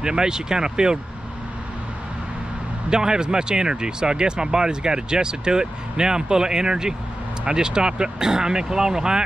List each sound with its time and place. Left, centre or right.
0.0 s speech: centre
2.9 s speech: centre